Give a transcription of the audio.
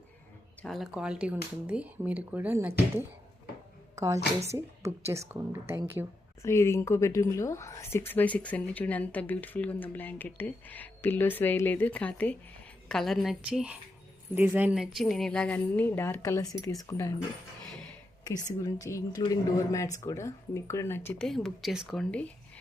చాలా క్వాలిటీ ఉంటుంది. మీరు కూడా నచ్చితే కాల్ చేసి బుక్ చేసుకోండి. Thank you. So ఇది ఇంకో బెడ్రూమ్లో 6x6 అండి. చూడండి ఎంత బ్యూటిఫుల్గా ఉందో బ్లాంకెట్. పిల్లోస్ వేయలేదు, కాకపోతే కలర్ నచ్చి డిజైన్ నచ్చి నేను ఇలాగ అన్ని డార్క్ కలర్స్ తీసుకున్నాను అండి కిడ్స్ గురించి, including door mats కూడా. మీకు కూడా నచ్చితే బుక్ చేసుకోండి.